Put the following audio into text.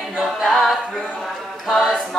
In the bathroom, 'cause